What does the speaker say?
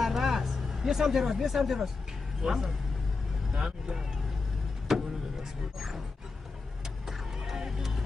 بس. بیا سمت راست، بیا سمت راست.